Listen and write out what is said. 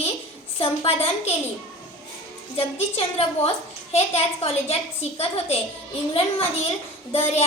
संपादन केली. जगदीशचंद्र बोस हे त्याच कॉलेजात शिकत होते. इंग्लंडमधील द.